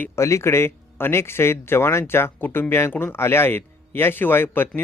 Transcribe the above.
अलीकडे अनेक शहीद जवानांच्या कुटुंबियांकडून आल्या आहेत. याशिवाय पत्नी.